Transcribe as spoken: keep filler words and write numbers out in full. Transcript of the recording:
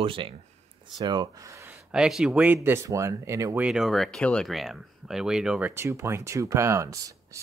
So I actually weighed this one, and it weighed over a kilogram. It weighed over two point two pounds.